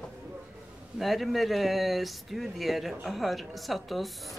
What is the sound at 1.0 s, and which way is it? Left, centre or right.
Speech, centre.